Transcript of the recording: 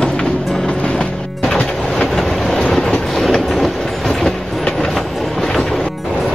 (no speech)